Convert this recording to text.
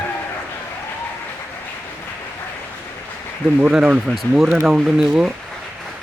ಇದು ಮೂರನೇ round friends. ಮೂರನೇ ರೌಂಡು ನೀವು.